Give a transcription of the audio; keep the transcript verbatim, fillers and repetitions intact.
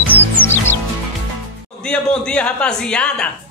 Bom dia, bom dia, rapaziada.